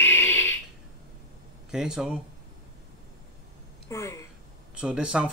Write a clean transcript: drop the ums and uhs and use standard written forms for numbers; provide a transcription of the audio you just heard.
Okay, so this sound.